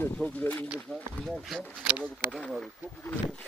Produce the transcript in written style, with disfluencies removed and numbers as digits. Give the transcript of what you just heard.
Çok güzel inerken orada bir kadın vardı. Çok güzel.